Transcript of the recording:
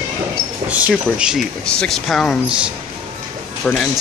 Super cheap, like £6 for an